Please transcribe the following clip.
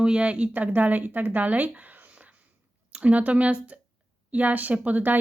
I tak dalej, i tak dalej. Natomiast ja się poddaję.